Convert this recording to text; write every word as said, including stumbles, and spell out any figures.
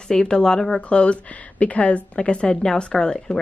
Saved a lot of our clothes because, like I said, now Scarlett can wear.